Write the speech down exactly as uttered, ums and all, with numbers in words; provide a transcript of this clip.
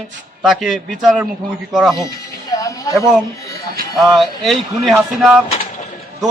তাকে বিচারের মুখোমুখি করা হোক এবং এই খুনি হাসিনার।